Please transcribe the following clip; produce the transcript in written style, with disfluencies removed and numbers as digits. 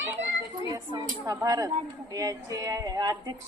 बहुउद्देशीय संस्था भारत याचे अध्यक्ष.